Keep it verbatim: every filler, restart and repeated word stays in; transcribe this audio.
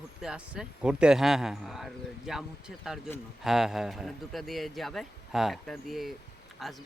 ঘুরতে আসছে। ঘুরতে, হ্যাঁ হ্যাঁ হ্যাঁ। আর জাম হচ্ছে তার জন্য। হ্যাঁ হ্যাঁ হ্যাঁ। মানে দুটো দিয়ে যাবে, হ্যাঁ। একটা দিয়ে আসবে।